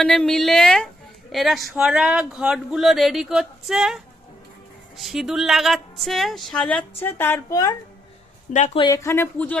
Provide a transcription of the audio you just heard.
মিলে এরা সরা ঘটগুলো রেডি করছে, সিঁদুর লাগাচ্ছে, সাজাচ্ছে। তারপর দেখো এখানে পুজো।